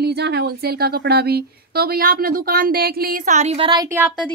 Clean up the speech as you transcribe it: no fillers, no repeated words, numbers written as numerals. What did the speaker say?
ली जा है होलसेल का कपड़ा भी। तो भाई आपने दुकान देख ली, सारी वैरायटी आप तक।